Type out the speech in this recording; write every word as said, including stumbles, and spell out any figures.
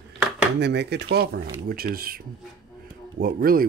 And they make a twelve round, which is what really